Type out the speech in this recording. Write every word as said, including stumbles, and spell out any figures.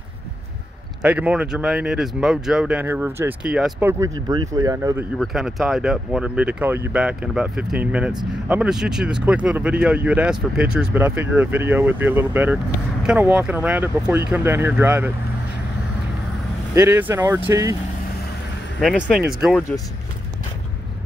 Hey, good morning, Jermaine. It is Mojo down here at Riverchase Kia. I spoke with you briefly. I know that you were kind of tied up and wanted me to call you back in about fifteen minutes. I'm gonna shoot you this quick little video. You had asked for pictures, but I figure a video would be a little better. Kind of walking around it before you come down here and drive it. It is an R T. Man, this thing is gorgeous.